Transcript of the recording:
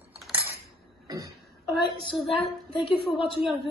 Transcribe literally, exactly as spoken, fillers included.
Alright, so that, thank you for watching our video.